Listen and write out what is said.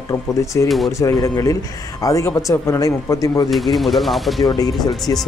மற்றும் புதுச்சேரி ஒரு சில இடங்களில் அதிகபட்ச வெப்பநிலை 39 டிகிரி முதல் 41 டிகிரி செல்சியஸ்.